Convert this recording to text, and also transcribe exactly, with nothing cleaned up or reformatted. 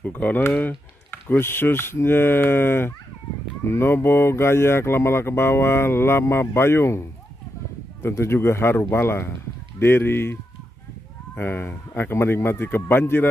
Bukona, khususnya Nobo Gaya Kelamala ke bawah, Lama Bayung, tentu juga Harubala, Deri eh, akan menikmati kebanjiran.